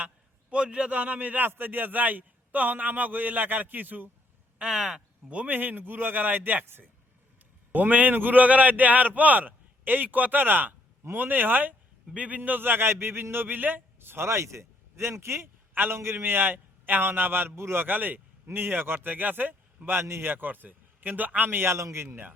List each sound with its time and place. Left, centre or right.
0.5 s a man's voice: centre
0.9 s a man's voice: right
4.5 s speech: centre
5.3 s a man's voice: right
7.7 s a man's voice: right
12.1 s a man's voice: right
12.4 s a man's voice: right
14.3 s speech: right
15.7 s a man's voice: right
16.0 s a man's voice: right
17.8 s a man's voice: right
21.5 s a man's voice: right